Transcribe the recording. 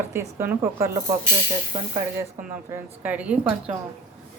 తీసుకొని కుక్కర్లో పప్పు వేసేసుకొని కడిగేసుకుందాం ఫ్రెండ్స్. కడిగి కొంచెం.